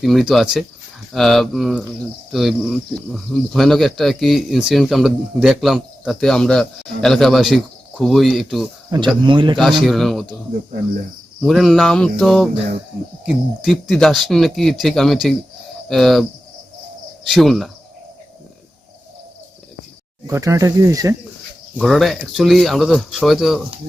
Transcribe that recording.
মৃত আছে। তো ভয়ানক একটা কি ইনসিডেন্ট আমরা দেখলাম, তাতে আমরা এলাকাবাসী খুবই একটু আচ্ছা, মহিলাটার নাম? গা শিহরণের মতো। মহিলার নাম তো কি দীপ্তি দাস নাকি, ঠিক আমি ঠিক শিওর না। ঘটনাটা কি হয়েছে? ঘটনাটা অ্যাকচুয়ালি আমরা তো সবাই তো।